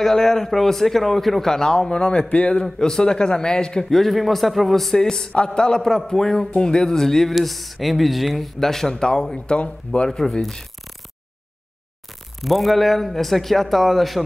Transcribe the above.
Galera, pra você que é novo aqui no canal, meu nome é Pedro, eu sou da Casa Médica e hoje eu vim mostrar pra vocês a tala pra punho com dedos livres em bidim da Chantal. Então, bora pro vídeo. Bom galera, essa aqui é a tala da